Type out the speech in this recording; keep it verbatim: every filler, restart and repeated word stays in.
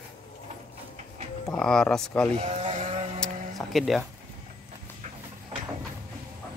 Parah sekali. Sakit ya.